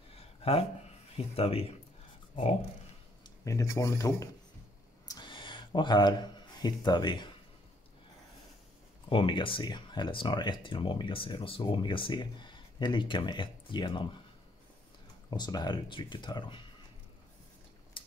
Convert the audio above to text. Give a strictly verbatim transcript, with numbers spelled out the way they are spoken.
Här hittar vi A enligt vår metod. Och här hittar vi omega C, eller snarare ett genom omega C då. Så omega C är lika med ett genom, och så det här uttrycket här då.